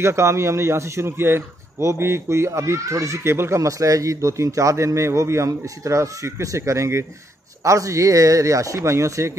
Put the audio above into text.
का काम ही हमने यहाँ से शुरू किया है, वो भी कोई अभी थोड़ी सी केबल का मसला है जी, 2-3-4 दिन में वो भी हम इसी तरह सीक्रेट से करेंगे। अर्ज़ ये है रिहायशी भाइयों से।